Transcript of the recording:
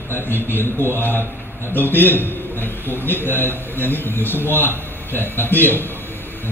Ý kiến của đầu tiên của nhất nhà nghiên cứu Nguyễn Xuân Hòa sẽ phát biểu.